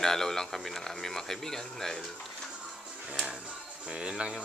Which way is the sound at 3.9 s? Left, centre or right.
Right.